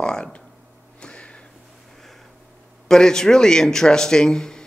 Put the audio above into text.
But it's really interesting.